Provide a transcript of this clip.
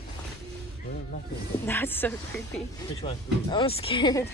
That's so creepy. Which one? I'm scared.